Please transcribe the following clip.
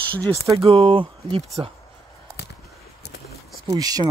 30 lipca. Spójrzcie.